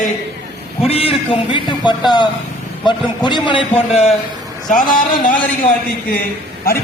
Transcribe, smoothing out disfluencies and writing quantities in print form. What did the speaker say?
குடியிருக்கும் வீட்டு பட்டா மற்றும் குடிமனை போன்ற சாதாரண நாகரிக வாழ்க்கைக்கு.